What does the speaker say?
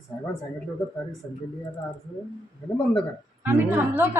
साहेबांनी सांगितलं होतं, तारीख संपलेली आहे, आता अर्ज घेणं बंद करा. आम्ही थांबलो का?